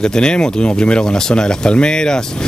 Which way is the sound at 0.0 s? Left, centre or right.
Centre.